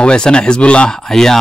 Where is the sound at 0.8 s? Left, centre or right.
Centre.